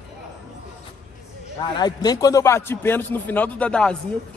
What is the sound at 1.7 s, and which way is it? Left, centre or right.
A man's voice, centre.